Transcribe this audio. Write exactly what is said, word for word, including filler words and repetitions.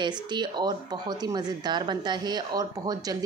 Tasty और बहुत ही मज़ेदार बनता है और बहुत जल्दी।